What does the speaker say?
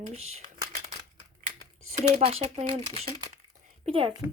Süreyi başlatmayı unutmuşum. Bir de yapayım.